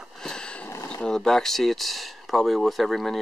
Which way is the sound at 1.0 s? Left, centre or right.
Centre.